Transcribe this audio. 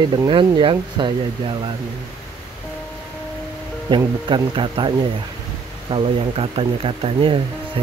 Dengan yang saya jalani, yang bukan katanya ya. Kalau yang katanya-katanya saya